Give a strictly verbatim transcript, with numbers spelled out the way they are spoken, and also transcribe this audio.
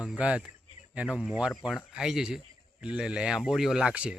હંગાત એનો મોર પણ આવી જશે, એટલે લેંબોરીઓ લાગશે.